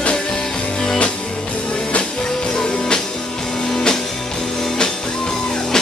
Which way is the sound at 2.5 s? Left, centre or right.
Centre.